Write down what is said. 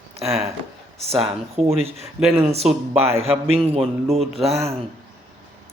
สามคู่ที่เล่นหนึ่งสุดบ่ายครับวิ่งวนลูดล่าง